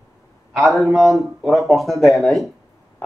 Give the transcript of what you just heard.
আর এর মান ওরা প্রশ্নে দেয় নাই।